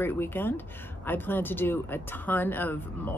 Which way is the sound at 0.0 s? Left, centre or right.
Centre.